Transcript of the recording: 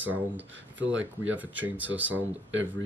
Sound. I feel like we have a chainsaw sound every.